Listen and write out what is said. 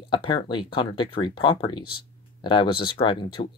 apparently contradictory properties that I was ascribing to